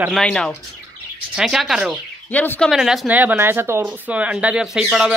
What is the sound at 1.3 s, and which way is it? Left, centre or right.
Speech, centre.